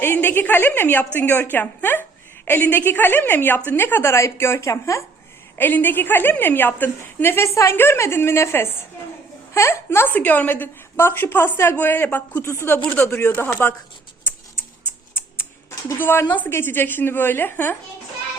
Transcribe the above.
Elindeki kalemle mi yaptın Görkem? He? Elindeki kalemle mi yaptın? Ne kadar ayıp Görkem. He? Elindeki kalemle mi yaptın? Nefes, sen görmedin mi Nefes? He? Nasıl görmedin? Bak şu pastel boyaya bak, kutusu da burada duruyor daha bak. Bu duvar nasıl geçecek şimdi böyle? He?